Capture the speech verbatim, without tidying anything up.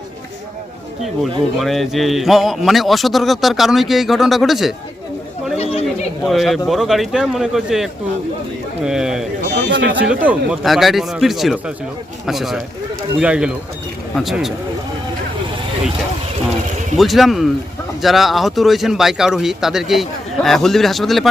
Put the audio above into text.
কি বলবো, মানে যে ম- মানে অসতর্কতার কারণে কি এই ঘটনাটা ঘটেছে? মানে এই ব- বড় গাড়িটা মনে করছে একটু স্পিড ছিল তো, হ্যাঁ, গাড়ির speed ছিল। অবস্থা ছিল। মনে আচ্ছা, আচ্ছা। হয়, বোঝা গেল। আচ্ছা আচ্ছা। এইটা। ও, বলছিলাম উম, যারা আহত রয়েছেন বাইক আরোহী, তাদেরকেই হলদিবাড়ি হাসপাতালে।